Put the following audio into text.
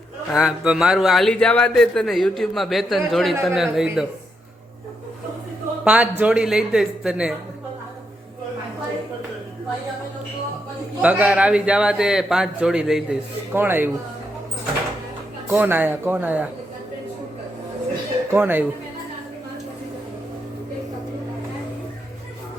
હા, પણ મારું હાલી જવા દે, તને યુટ્યુબમાં બે ત્રણ જોડી તને લઈ દઉં, પાંચ જોડી લઈ દઈશ તને. પગાર આવી જવા દે, પાંચ જોડી લઈ દઈશ. કોણ આવ્યું? કોણ આયા? કોણ આયા? કોણ આવ્યું?